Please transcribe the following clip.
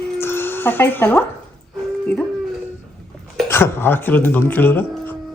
ಸಾಕಾಯ್ತಲ್ವಾ ಇದು? ಹಾಕಿರೋದು ನನ್ಗೆ ಕೇಳಿದ್ರೆ.